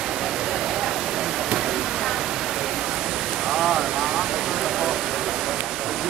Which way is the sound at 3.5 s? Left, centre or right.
Centre.